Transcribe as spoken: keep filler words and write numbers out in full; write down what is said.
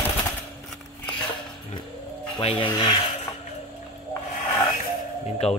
Quay cho anh em. Bên cầu.